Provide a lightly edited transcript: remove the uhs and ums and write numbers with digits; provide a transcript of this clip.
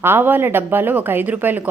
ఆవాల డబ్బాలో ఒక 5 రూపాయల.